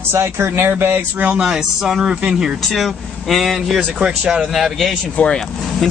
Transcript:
Side curtain airbags, real nice sunroof in here too. And here's a quick shot of the navigation for you.